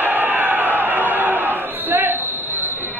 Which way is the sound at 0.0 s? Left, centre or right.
Right.